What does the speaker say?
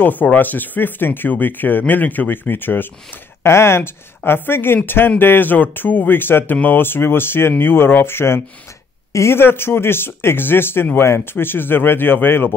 For us is 15 million cubic meters. And I think in 10 days or 2 weeks at the most, we will see a new eruption, either through this existing vent, which is already available.